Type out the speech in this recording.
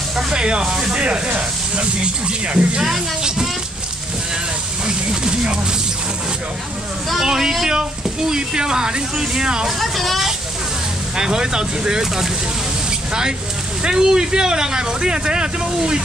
敢买哦。这啊，这啊，乌鱼标，乌鱼标哈，恁注意听哦。哎，可以找钱，可以找钱。来，这乌鱼标的人来无？你也知影，这么乌鱼。